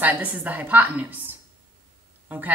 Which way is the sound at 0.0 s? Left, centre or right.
Right.